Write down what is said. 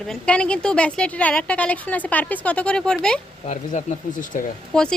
এখানে কিন্তু ব্যাসলেটের আর একটা কালেকশন আছে। পার পিস কত করে পড়বে? পার পিস আপনার 25 টাকা। 25।